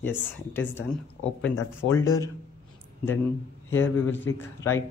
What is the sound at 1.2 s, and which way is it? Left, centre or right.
Speech, left.